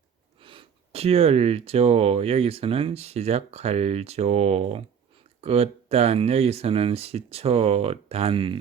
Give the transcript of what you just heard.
지열조, 여기서는 시작할 조, 끝단, 여기서는 시초단.